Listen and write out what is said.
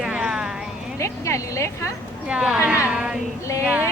เล็กใหญ่หรือเล็กคะ ใหญ่ ขนาดเล็ก